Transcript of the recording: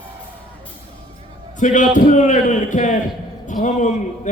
제가 토요일 날도 이렇게 광화문에.